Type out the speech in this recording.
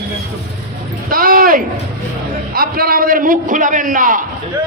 তাই আপনারা আমাদের মুখ খুলাবেন না।